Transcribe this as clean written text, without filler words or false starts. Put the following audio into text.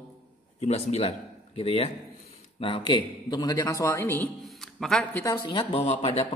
jumlah 9 gitu ya. Nah, oke, untuk mengerjakan soal ini, maka kita harus ingat bahwa pada